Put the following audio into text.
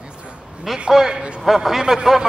Никой в името на